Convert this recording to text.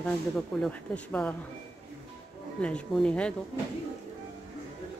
دابا كل وحده اش باغا. نعجبوني هادو.